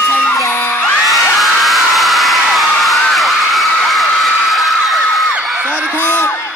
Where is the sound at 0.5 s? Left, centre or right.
Left.